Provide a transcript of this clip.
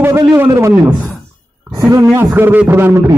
बदलियो भनेर भनिदिनुहोस्। शिलान्यास गर्दै प्रधानमन्त्री।